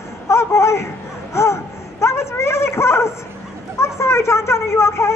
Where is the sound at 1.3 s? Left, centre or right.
Left.